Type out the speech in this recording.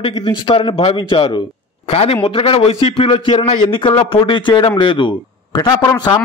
పోటీకి దించుతారని భావించారు. కానీ ముద్రగడ వైసీపీలో చేరిన ఎన్నికల్లో పోటీ చేయడం లేదు. పిఠాపురం.